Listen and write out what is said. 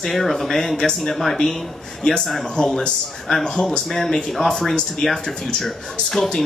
Stare of a man guessing at my being. Yes, I am a homeless. I am a homeless man making offerings to the afterfuture, sculpting